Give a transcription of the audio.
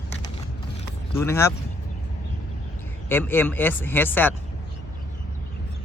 ดูนะครับ MMSHZ.